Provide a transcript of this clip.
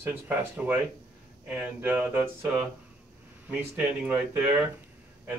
Since passed away, and that's me standing right there. And